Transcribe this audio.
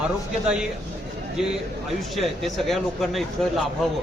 आरोग्यदायी जे आयुष्य आहे ते सगळ्या लोकांना इथं लाभावं.